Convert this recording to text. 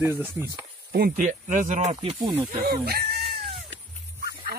Da snimim. Pun ti je, rezervoar ti je pun noćas.